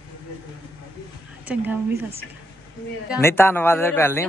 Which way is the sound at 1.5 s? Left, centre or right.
Centre.